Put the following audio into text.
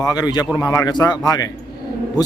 गुहागर विजापूर महामार्गाचा भाग आहे.